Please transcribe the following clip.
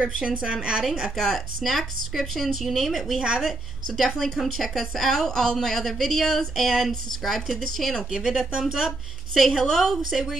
Subscriptions that I'm adding. I've got snack subscriptions, you name it, we have it. So definitely come check us out, all of my other videos, and subscribe to this channel. Give it a thumbs up. Say hello, say where